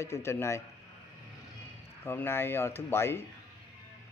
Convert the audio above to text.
Chương trình này hôm nay thứ bảy.